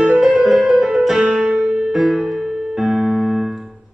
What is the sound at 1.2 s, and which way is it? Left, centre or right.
Music, right.